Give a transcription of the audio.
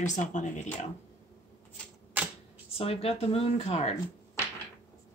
Yourself on a video. So we've got the moon card.